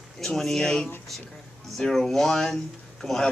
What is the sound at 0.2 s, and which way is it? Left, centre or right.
A woman's voice, centre.